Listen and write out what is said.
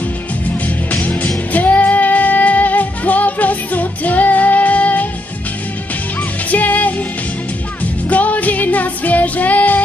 Ty, po prostu ty. Dzień, godzina, zwierzę.